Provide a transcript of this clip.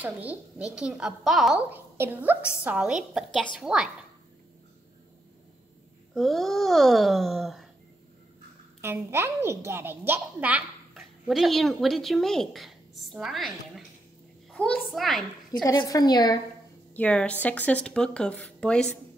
Actually, making a ball, it looks solid, but guess what? Ooh. And then you gotta get it back. What did you make? Slime. Cool slime. You got it from your sexist book of boys.